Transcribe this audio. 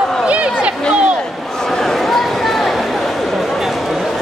Beautiful!